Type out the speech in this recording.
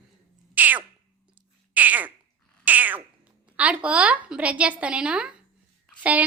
ఆడుకో, బ్రష్ చేస్తా నేను, సరే.